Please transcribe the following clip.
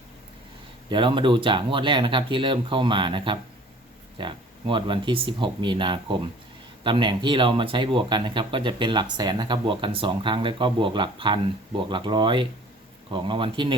เดี๋ยวเรามาดูจากงวดแรกนะครับที่เริ่มเข้ามานะครับ จากงวดวันที่ 16 มีนาคม ตำแหน่งที่เรามาใช้บวกกันนะครับ ก็จะเป็นหลักแสนนะครับ บวกกัน 2 ครั้งแล้วก็บวกหลักพัน บวกหลักร้อย ของรางวัลที่